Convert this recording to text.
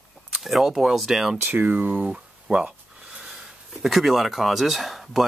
It all boils down to, well, there could be a lot of causes, but